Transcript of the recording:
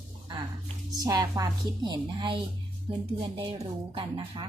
แชร์ความคิดเห็นให้เพื่อนๆได้รู้กันนะคะ